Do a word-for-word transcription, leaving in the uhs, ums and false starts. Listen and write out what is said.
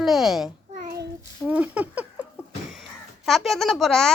ஹாப்பியாக தானே போகிற?